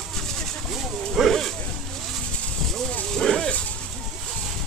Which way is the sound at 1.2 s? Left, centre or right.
Centre.